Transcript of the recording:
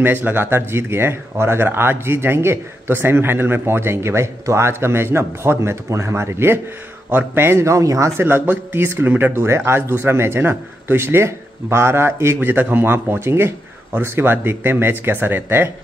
Match लगातार जीत गए हैं और अगर आज जीत जाएंगे तो सेमीफाइनल में पहुंच जाएंगे भाई। तो आज का मैच ना बहुत महत्वपूर्ण है हमारे लिए। और पैंज गांव यहाँ से लगभग 30 किलोमीटर दूर है। आज दूसरा मैच है ना, तो इसलिए 12-1 बजे तक हम वहाँ पहुँचेंगे और उसके बाद देखते हैं मैच कैसा रहता है।